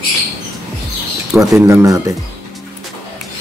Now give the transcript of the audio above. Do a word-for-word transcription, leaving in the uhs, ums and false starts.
Kuwatin lang natin.